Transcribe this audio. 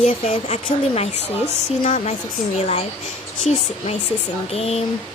BFF, actually my sis. She's not my sis in real life. She's my sis in game.